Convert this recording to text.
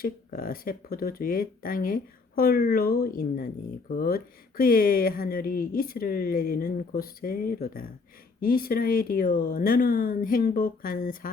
곡식과 새 포도주의 땅에 홀로 있나니 곧 그의 하늘이 이슬을 내리는 곳에로다. 이스라엘이여, 너는 행복한.